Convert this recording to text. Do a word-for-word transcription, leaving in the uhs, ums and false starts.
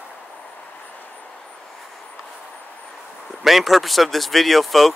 The main purpose of this video, folks,